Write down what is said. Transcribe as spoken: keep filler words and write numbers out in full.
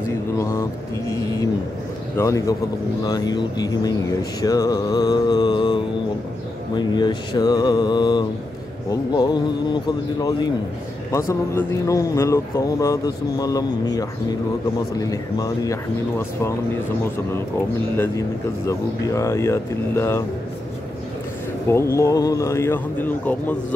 العزيز الحكيم. ذلك فضل الله يؤتيه من يشاء من يشاء والله ذو الفضل العظيم. مثل الذين حملوا التوراة ثم لم يحملوها كمثل الحمار يحمل أسفارا بئس مثل القوم الذين كذبوا بآيات الله والله لا يهدي القوم.